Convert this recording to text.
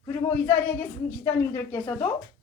그리고 이 자리에 계신 기자님들께서도